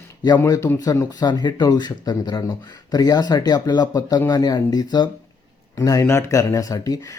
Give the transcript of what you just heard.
यामुळे तुमचं नुकसान हे टळू शकतं मित्रांनो. तर यासाठी आपल्याला पतंग आणि अंडीचं नायनाट करण्यासाठी.